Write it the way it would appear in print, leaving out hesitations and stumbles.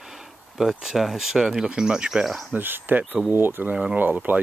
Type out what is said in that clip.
But it's certainly looking much better. There's depth of water now in a lot of the places.